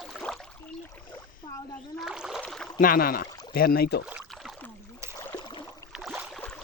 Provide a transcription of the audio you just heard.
না না না, ধ্যান নাই তো।